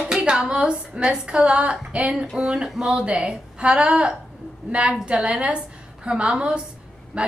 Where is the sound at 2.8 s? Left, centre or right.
Centre.